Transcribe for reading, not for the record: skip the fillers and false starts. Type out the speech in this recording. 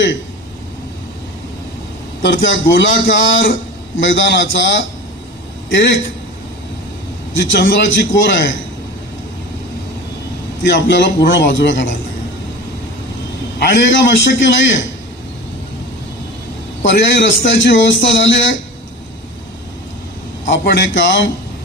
तर त्या गोलाकार मैदानाचा एक जी चंद्राची कोर आहे ती आपल्याला पूर्ण बाजूला काढायला लागेल आणि हे काम अशक्य नाही आहे. पर्यायी रस्त्याची व्यवस्था झाली आहे. आपण हे काम.